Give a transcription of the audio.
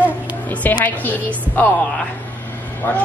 You say hi, kitties. Aw.